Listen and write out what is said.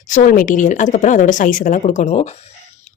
Soul material, அதுக்கப்புறம் அதோட size இதெல்லாம் கொடுக்கணும்.